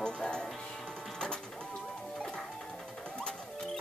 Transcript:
Oh gosh.